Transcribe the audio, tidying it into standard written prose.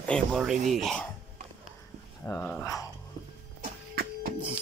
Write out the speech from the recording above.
I have already this is